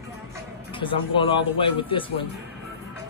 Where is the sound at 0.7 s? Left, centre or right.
Centre.